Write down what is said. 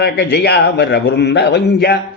జయావర వృంద వంజ.